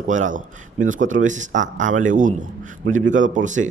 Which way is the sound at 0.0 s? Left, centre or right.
Right.